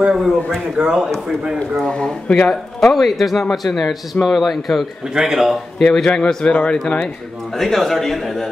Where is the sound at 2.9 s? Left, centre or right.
Centre.